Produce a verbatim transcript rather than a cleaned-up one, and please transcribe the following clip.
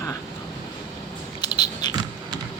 ค่ะ